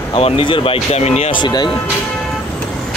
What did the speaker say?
আমার নিজের বাইকটা আমি নিয়ে আসি নাই।